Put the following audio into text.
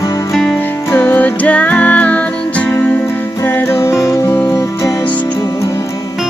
Go down into that old desk drawer.